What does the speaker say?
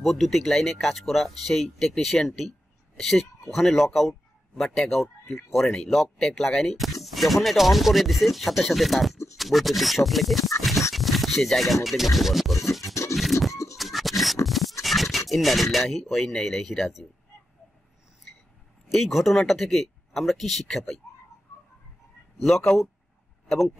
বৈদ্যুতিক লাইনে কাজ করা সেই টেকনিশিয়ানটি সে ওখানে লক আউট বা ট্যাগ আউট করে নাই, লক ট্যাগ লাগায়নি। যখন এটা অন করে দিছে সাথে সাথে তার বৈদ্যুতিক শক লেগে সে জায়গার মধ্যে মৃত্যুবরণ করেছে। ইন্না লিল্লাহি ওয়া ইন্না ইলাইহি রাজিউন। এই ঘটনাটা থেকে আমরা কি শিক্ষা পাই? লক আউট এবং